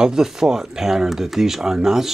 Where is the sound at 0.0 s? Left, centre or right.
Centre.